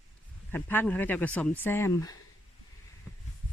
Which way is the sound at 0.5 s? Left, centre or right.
Centre.